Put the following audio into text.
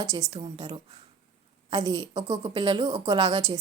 చేస్తూ ఉంటారు. అది ఒక్కొక్క పిల్లలు ఒక్కోలాగా చేస్తూ.